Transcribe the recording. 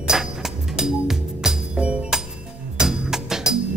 (no speech)